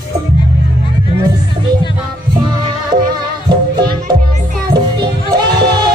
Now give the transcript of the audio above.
Wis ditata ing prasasti.